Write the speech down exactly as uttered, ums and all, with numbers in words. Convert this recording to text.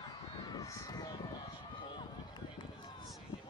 Small Cole,